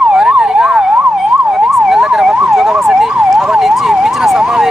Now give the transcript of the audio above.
వాలంటరీగా traffic signal దగ్గర మాకు ఉద్యోగ వసతి అవన్నీ ఇప్పించిన.